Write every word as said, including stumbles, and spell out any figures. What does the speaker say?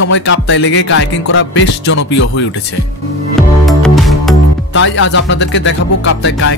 সময় কাপ্তাই লেকে কায়াকিং করা বেশ জনপ্রিয় হয়ে উঠেছে। তাই আজ আপনাদেরকে দেখাবো কাপ্তাই।